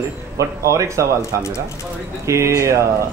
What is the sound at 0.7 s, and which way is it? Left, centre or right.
Speech, right.